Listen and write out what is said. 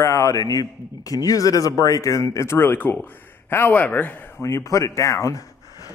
Out and you can use it as a brake, and it's really cool. However, when you put it down,